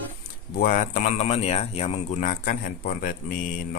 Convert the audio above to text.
Buat teman-teman ya yang menggunakan handphone Redmi.